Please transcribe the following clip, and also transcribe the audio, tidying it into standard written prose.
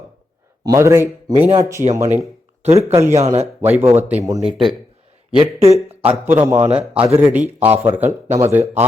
மதுரை மீனாட்சி அம்மனின் திருக்கல்யாண வைபவத்தை முன்னிட்டு 8 அற்புதமான அதிரடி ஆஃபர்கள் நமது.